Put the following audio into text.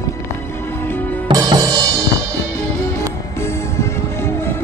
(no speech)